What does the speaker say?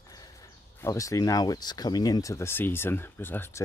Obviously now it's coming into the season, because